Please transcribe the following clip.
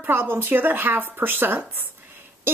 Problems here that have percents.